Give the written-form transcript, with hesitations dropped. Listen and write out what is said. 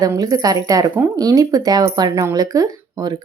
உங்களுக்கு கரெக்டாக இருக்கும். இனிப்பு தேவைப்படுறவங்களுக்கு ஒரு